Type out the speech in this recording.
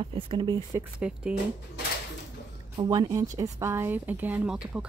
It's going to be $6.50. A 1 inch is $5. Again, multiple